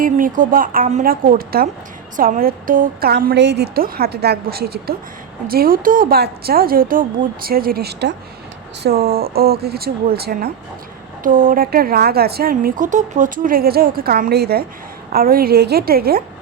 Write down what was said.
মিকো বা আমরা করতাম, সো আমাদের তো কামড়েই দিত, হাতে দাগ বসিয়ে দিত। যেহেতু বাচ্চা, যেহেতু বুঝছে জিনিসটা, সো ও ওকে কিছু বলছে না। তো ওর একটা রাগ আছে। আর মিকো তো প্রচুর রেগে যায়, ওকে কামড়েই দেয়। আর ওই রেগে টেগে।